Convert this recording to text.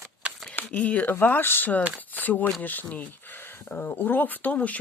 І ваш сьогоднішній урок в тому, що